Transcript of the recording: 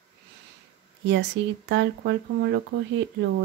Y así tal cual como lo cogí, lo voy